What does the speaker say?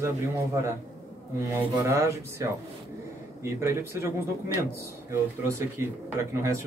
Abrir um alvará judicial. E para ele precisa de alguns documentos. Eu trouxe aqui, para que não reste